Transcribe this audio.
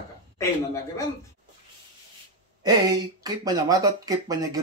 Einame gyvent. Ei, kaip mane matot, kaip mane.